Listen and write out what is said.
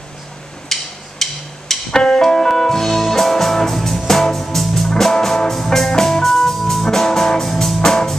(no speech)